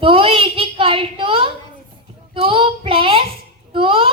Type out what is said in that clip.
2 is equal to 2 plus 2.